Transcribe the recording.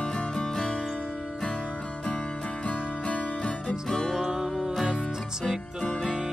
There's no one left to take the lead.